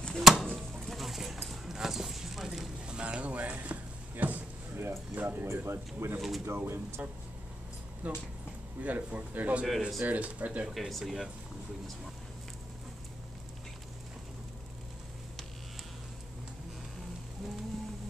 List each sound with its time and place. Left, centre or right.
0.2 s a sound: centre
2.9 s a sound: centre
4.7 s speech: right
8.0 s a man's voice: right
9.7 s speech: centre
10.0 s a man's voice: right
10.7 s speech: centre